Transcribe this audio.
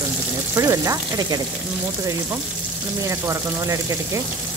എപ്പോഴുമല്ല, ഇടയ്ക്കിടയ്ക്ക് ഒന്ന് മൂത്ത് കഴിയുമ്പം നമ്മൾ മീനൊക്കെ വറക്കുന്ന പോലെ ഇടയ്ക്കിടയ്ക്ക്.